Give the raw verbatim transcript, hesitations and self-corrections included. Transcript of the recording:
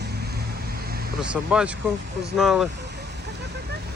Про собачку узнали.